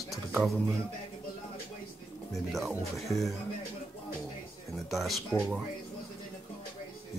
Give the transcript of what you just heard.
To the government, maybe that are over here or in the diaspora.